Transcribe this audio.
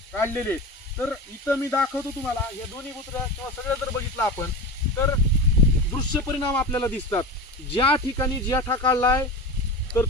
काढलेले आहेत. तर इथं मी दाखवतो तुम्हाला, या दोन्ही बुत्र्या किंवा सगळं जर बघितलं आपण तर दृश्य परिणाम आपल्याला दिसतात. ज्या ठिकाणी जेठा काढलाय तर.